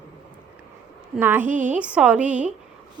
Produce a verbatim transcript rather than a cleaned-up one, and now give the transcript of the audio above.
नाही, सॉरी.